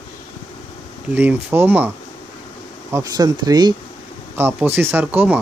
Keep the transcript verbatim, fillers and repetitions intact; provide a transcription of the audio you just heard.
lymphoma, option three Kaposi sarcoma.